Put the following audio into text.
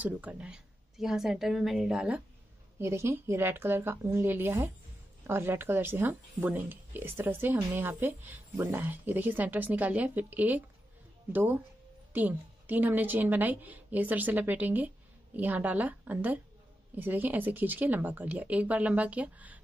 शुरू करना है। तो यहाँ सेंटर में मैंने डाला, ये देखें ये रेड कलर का ऊन ले लिया है और रेड कलर से हम बुनेंगे। इस तरह से हमने यहाँ पे बुनना है। ये देखिए सेंटर से निकाल लिया, फिर 1 2 3, 3 हमने चेन बनाई। ये इस तरह से लपेटेंगे, यहाँ डाला अंदर, इसे देखें ऐसे खींच के लंबा कर लिया। एक बार लंबा किया,